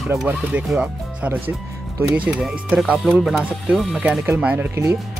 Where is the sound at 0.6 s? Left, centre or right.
Right.